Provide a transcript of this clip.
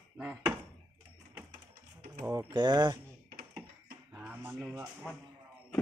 Nah. Oke. Aman lu, Pak.